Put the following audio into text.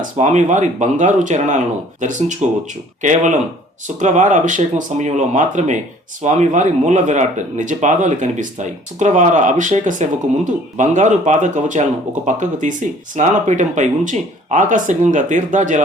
స్వామివారి బంగారు చరణాలను దర్శించుకోవచ్చు. కేవలం శుక్రవార అభిషేకం సమయంలో మాత్రమే స్వామివారి మూల విరాట్ నిజపాదాలు కనిపిస్తాయి. శుక్రవార అభిషేక సేవకు ముందు బంగారు పాద కవచాలను ఒక పక్కకు తీసి స్నానపీఠంపై ఉంచి ఆకాశగంగా తీర్థజల.